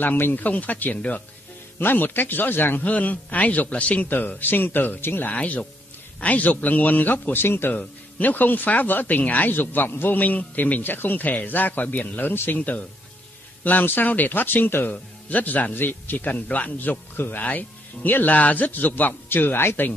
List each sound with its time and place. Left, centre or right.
0.4 s speech: left
2.8 s speech: left
5.3 s speech: left
7.7 s speech: left
15.2 s speech: left
15.7 s speech: left